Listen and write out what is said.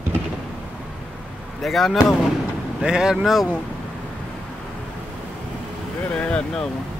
They got another one. They had another one. Yeah, they had another one.